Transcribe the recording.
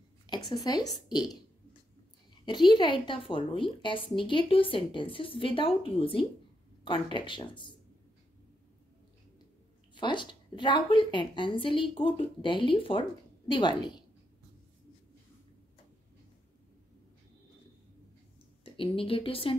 Exercise A. Rewrite the following as negative sentences without using contractions. First, Rahul and Anjali go to Delhi for Diwali. In negative sentence,